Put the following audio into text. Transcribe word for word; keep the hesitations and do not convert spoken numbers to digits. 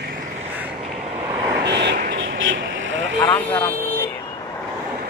आराम से आराम से जाइए।